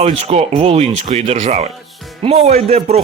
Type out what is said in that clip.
Галицько-Волинської держави. Мова йде про